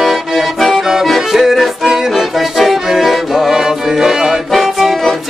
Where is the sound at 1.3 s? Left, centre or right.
Centre.